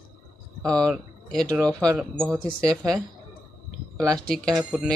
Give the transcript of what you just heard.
और ये ड्रॉपर बहुत ही सेफ है, प्लास्टिक का है, फूटने।